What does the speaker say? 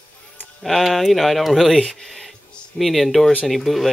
You know, I don't really mean to endorse any bootleg.